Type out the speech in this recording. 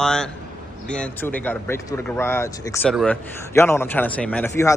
Then too, they got to break through the garage, etc. You all know what I'm trying to say, man. If you have